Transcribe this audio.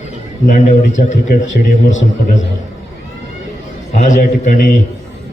लांडेवाडीच्या cricket स्टेडियमवर संपन्न झाला. आज या ठिकाणी.